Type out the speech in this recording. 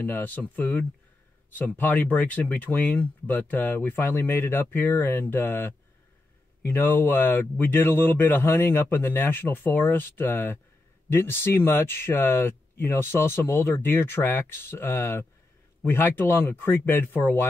And some food, some potty breaks in between, but we finally made it up here, and you know, we did a little bit of hunting up in the national forest. Didn't see much, you know, saw some older deer tracks. We hiked along a creek bed for a while.